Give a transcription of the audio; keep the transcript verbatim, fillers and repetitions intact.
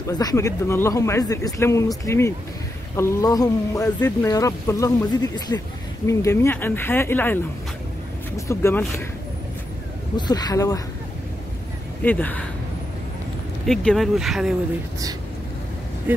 تبقى زحمة جدا. اللهم عز الإسلام والمسلمين، اللهم زدنا يا رب، اللهم زد الإسلام من جميع أنحاء العالم. بصوا الجمال، بصوا الحلاوة، إيه ده؟ إيه الجمال والحلاوه ديت؟ إيه؟